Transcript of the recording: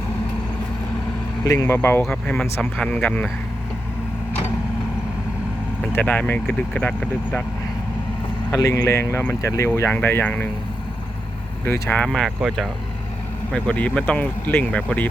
เร่งเบาๆครับให้มันสัมพันธ์กันนะ มันจะได้ไม่กระดึกกระดักกระดึกกระดัก ถ้าเร่งแรงแล้วมันจะเร็วอย่างใดอย่างหนึ่ง หรือช้ามากก็จะ ไม่พอดีมันต้องเร่งแบบพอดี